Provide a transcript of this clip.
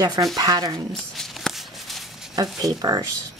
Different patterns of papers.